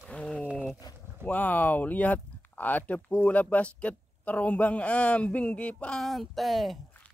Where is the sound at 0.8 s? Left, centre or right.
Left.